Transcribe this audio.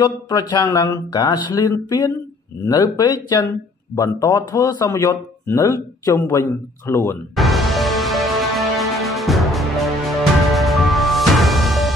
យុទ្ធប្រឆាំងនឹងការឈ្លានពាននៅពេលចិនបន្តធ្វើសមយុទ្ធនៅជុំវិញខ្លួន។